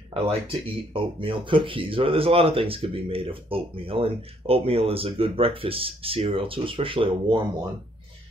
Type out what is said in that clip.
I like to eat oatmeal cookies. Or there's a lot of things could be made of oatmeal, and oatmeal is a good breakfast cereal too, especially a warm one.